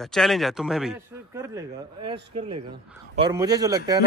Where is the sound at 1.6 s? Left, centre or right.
Centre.